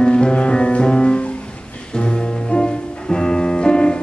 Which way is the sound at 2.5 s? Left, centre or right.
Left.